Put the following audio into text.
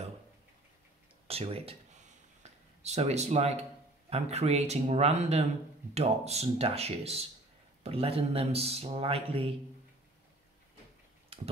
To it. So it's like I'm creating random dots and dashes, but letting them slightly.